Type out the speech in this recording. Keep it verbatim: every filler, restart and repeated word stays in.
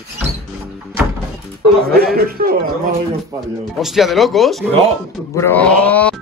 Hostia, de locos. No. Bro.